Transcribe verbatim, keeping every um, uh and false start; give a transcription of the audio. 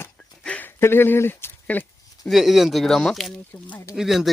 ಹೇಳಿ ಹೇಳಿ ಹೇಳಿ ಹೇಳಿ. ಇದು ಇದೆಂತ ಗಿಡ ಅಮ್ಮ? ಇದೆಂತ?